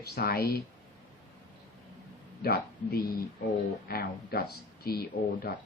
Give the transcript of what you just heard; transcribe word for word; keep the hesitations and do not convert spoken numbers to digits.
ไซต์ ดอท ดี โอ แอล ดอท จี โอ ดอท